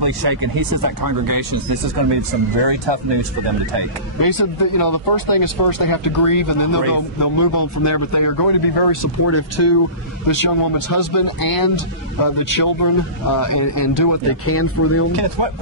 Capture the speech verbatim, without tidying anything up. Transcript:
Shaken. He says that congregation, this is going to be some very tough news for them to take. He said that, you know, the first thing is first, they have to grieve, and then they'll Grieve. go, they'll move on from there. But they are going to be very supportive to this young woman's husband and uh, the children, uh, and, and do what they can for them. Kenneth, what,